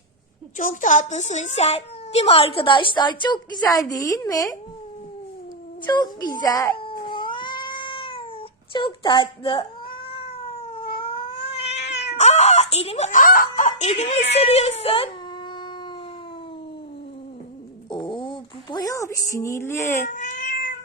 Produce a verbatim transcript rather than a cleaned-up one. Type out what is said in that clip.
Çok tatlısın sen. Değil mi arkadaşlar? Çok güzel değil mi? Çok güzel. Çok tatlı. Aa, elimi, aa, aa, elimi ısırıyorsun. Oo, bu bayağı bir sinirli.